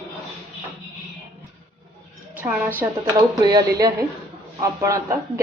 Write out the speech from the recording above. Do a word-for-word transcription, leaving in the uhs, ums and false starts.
छान अशी आता त्याला उकळी आलेली आहे. आपण आता.